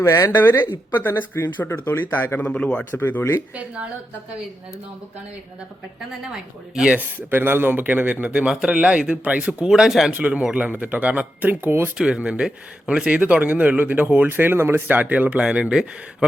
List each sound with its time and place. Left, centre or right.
0.0 s speech: left
0.3 s speech: left
2.4 s speech: left
3.0 s speech: left
7.3 s speech: right
8.3 s speech: right
9.6 s speech: centre
10.1 s speech: right
11.9 s speech: centre; by 14.3 s right
14.3 s speech: right
14.8 s speech: right; by 15.9 s centre